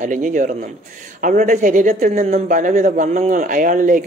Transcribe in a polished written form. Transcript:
അലിഞ്ഞു ചേർന്നു. അവളുടെ ശരീരത്തിൽ നിന്നും പലവിധ വർണ്ണങ്ങൾ അയാളിലേക്ക്.